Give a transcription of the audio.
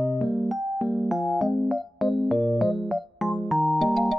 (no speech)